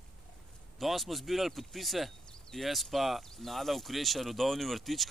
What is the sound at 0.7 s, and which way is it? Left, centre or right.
Speech, centre.